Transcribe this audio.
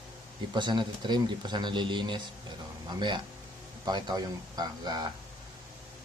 Di pa siya natitrim, di pa siya nalilinis. Pero mamaya, ipakita ko yung pag